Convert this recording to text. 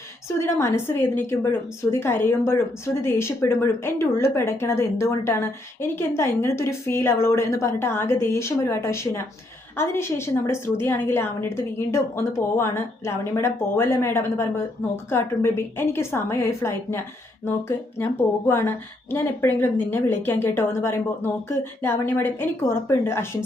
ശ്രുതിയുടെ മനസ്സ് വേദനിക്കുമ്പോഴും ശ്രുതി കരയുമ്പോഴും ശ്രുതി ദേഷ്യപ്പെടുമ്പോഴും എന്റെ ഉള്ളിൽ പിടയ്ക്കണത് എന്തുകൊണ്ടിട്ടാണ്, എനിക്കെന്താ ഇങ്ങനത്തെ ഒരു ഫീൽ അവളോട് എന്ന് പറഞ്ഞിട്ട് ആകെ ദേഷ്യം വരുവാട്ടോ അശ്വിന. അതിനുശേഷം നമ്മുടെ ശ്രുതിയാണെങ്കിൽ ലാവണ്യടുത്ത് വീണ്ടും ഒന്ന് പോവാണ്. ലാവണ്യ മേഡം പോവല്ലേ മേഡം എന്ന് പറയുമ്പോൾ, നോക്ക് കാർട്ടൂൺ ബേബി, എനിക്ക് സമയമായി ഫ്ലൈറ്റിന്, നോക്ക് ഞാൻ പോകുവാണ്, ഞാൻ എപ്പോഴെങ്കിലും നിന്നെ വിളിക്കാം കേട്ടോ എന്ന് പറയുമ്പോൾ, നോക്ക് ലാവണ്യ മേഡം എനിക്ക് ഉറപ്പുണ്ട് അശ്വിൻ.